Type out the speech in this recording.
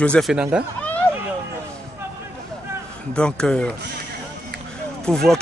Joseph Enanga. Donc, pour voir.